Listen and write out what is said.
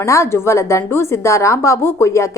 Juvvala Dandu, Siddha Rambabu, Koyya.